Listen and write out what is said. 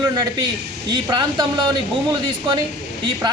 నడిపి ఈ ప్రాంతంలోని భూములు తీసుకొని ఈ.